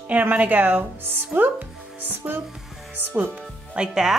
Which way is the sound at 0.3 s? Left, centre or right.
Right.